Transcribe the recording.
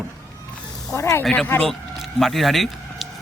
এটা পুরো মাটির হাঁড়ি।